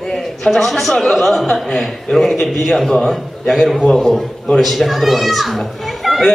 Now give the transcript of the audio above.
살짝 실수할까봐 예, 여러분께 미리 한번 양해를 구하고 노래 시작하도록 하겠습니다. 예.